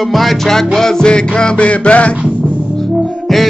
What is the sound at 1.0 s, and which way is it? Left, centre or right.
Music, left.